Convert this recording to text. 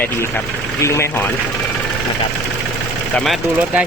ดีครับ วิ่งไม่หอน นะครับ สามารถดูรถได้